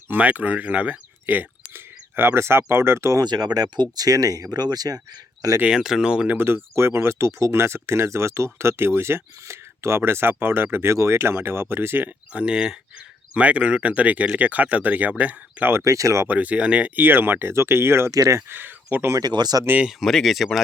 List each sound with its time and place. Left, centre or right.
0.1 s speech: right
3.2 s speech: right
5.6 s speech: centre
6.2 s speech: right
12.3 s speech: centre
15.7 s speech: right
16.2 s speech: right
17.0 s speech: right
18.1 s speech: right
18.4 s speech: right
19.2 s speech: right
20.0 s speech: centre